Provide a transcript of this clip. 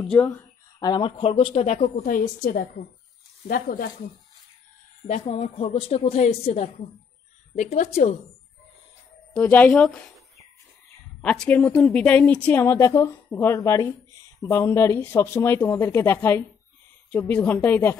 সূর্য। আর আমার খরগোশটা দেখো কোথায় এসছে, দেখো দেখো দেখো দেখো আমার খরগোশটা কোথায় এসছে, দেখো, দেখতে পাচ্ছ? তো যাই হোক, আজকের মতন বিদায় নিচ্ছি। আমার দেখো ঘর বাড়ি বাউন্ডারি সবসময় তোমাদেরকে দেখাই, 24 ঘন্টাই দেখাই।